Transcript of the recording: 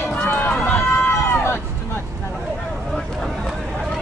Too much, too much, too much.